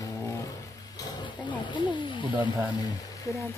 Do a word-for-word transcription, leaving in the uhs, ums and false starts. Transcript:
ไปไหนคะนี่ อุดรธานี อุดร